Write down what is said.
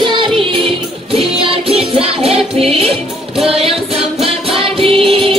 Biar kita happy, goyang sampai pagi.